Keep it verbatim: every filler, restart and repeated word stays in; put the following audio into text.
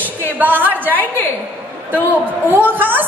के बाहर जाएंगे तो वो खास।